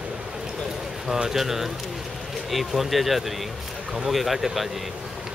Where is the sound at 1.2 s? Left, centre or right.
Centre.